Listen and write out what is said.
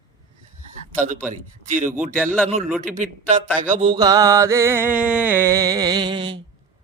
తదుపరి తిరుగుటెల్లను లొటిపిట్ట తగవుగాదే.